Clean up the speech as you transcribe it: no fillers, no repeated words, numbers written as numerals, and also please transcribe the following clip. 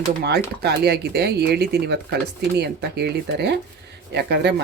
Malt ಖಾಲಿಯಾಗಿದೆ, ಹೇಳಿದ್ದೀನಿ ಇವತ್ತು ಕಳಿಸ್ತೀನಿ ಅಂತ ಹೇಳಿದ್ದಾರೆ. ಯಾಕಂದರೆ.